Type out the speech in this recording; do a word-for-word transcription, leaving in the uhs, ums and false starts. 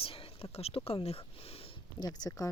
Така штука в них, як це кажуть.